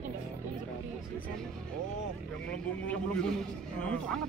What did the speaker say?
Oh, yang melembung-melembung gitu. Nah, itu anget.